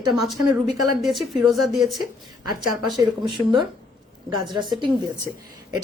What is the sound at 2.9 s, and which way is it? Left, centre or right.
Speech, centre.